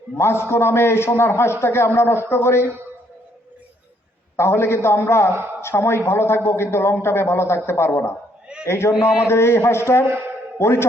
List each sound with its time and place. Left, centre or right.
0.2 s a man's voice: left
4.4 s a man's voice: left